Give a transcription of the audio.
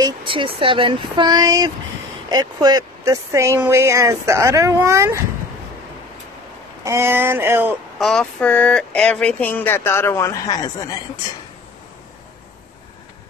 8275, equipped the same way as the other one, and it'll offer everything that the other one has in it.